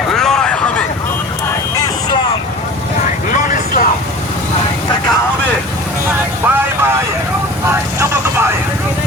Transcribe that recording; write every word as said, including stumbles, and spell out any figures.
লড়াই হবে। ইসলাম নন ইসলাম দেখা হবে। বাই বাই যুবক ভাই।